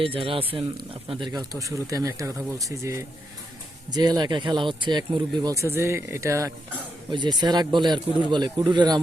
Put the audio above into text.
যারা আছেন আপনাদেরকে তো শুরুতে আমি একটা কথা বলছি যে যে এলাকায় খেলা হচ্ছে, এক মুরব্বী বলছে যে এটা ওই যে সেরাক বলে আর কুডুর বলে, কুডুরের।